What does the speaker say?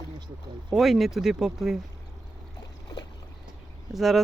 Ой, не туди поплив. Зараз.